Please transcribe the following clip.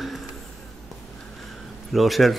Closer.